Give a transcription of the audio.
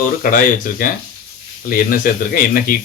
ஒரு கடாய் வச்சுருக்கேன். அதில் எண்ணெய் சேர்த்துருக்கேன். எண்ணெய் ஹீட்.